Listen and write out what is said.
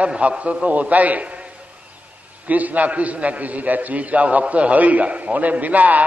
भक्त तो होता ही है। कृष्णा किसी न किसी का चीज का भक्त होगा, होने बिना।